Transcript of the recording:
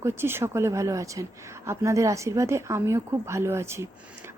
করছি সকলে ভালো আছেন। আপনাদের আশীর্বাদে আমিও খুব ভালো আছি।